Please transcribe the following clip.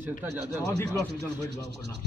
विशेषता ज्यादा अधिक रस जल भइल बा ओकर नाम।